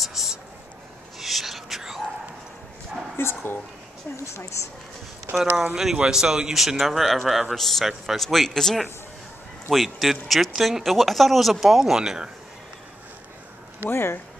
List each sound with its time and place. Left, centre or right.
0.0 s a sound: centre
1.2 s whispering: centre
3.2 s speech: left
4.2 s a woman's voice: left
5.6 s a man's voice: centre
13.8 s speech: left